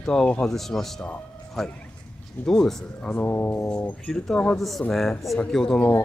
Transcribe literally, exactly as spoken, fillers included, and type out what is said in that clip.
ターを外しました。はい。どうです？あのー、フィルターを外すとね、先ほどの。